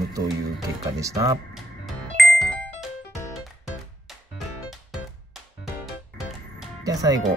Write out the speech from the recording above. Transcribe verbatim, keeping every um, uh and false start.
という結果でした。では最後。